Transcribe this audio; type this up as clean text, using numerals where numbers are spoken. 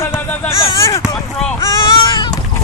Rock and roll.